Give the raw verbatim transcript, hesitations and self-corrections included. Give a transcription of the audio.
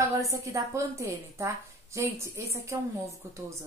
Agora esse aqui da Pantene, tá? Gente, esse aqui é um novo que eu tô usando.